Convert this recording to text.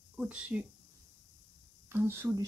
Au-dessus, en dessous du